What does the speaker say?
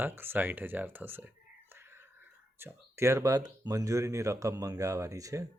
60,000 થશે. ચાલો, ત્યારબાદ મંજૂરીની રકમ મંગાવવાની છે.